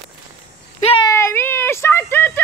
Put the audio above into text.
Baby shark.